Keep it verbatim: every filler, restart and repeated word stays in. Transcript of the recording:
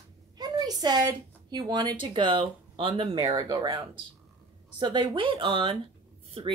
Henry said he wanted to go on the merry-go-round. So they went on three.